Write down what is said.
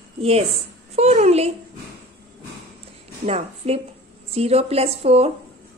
Yes, 4 only. Now flip 0 plus 4.